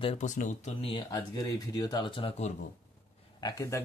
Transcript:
প্রশ্নের উত্তর নিয়ে আজকের এই ভিডিওতে আলোচনা করব। একের দাগ।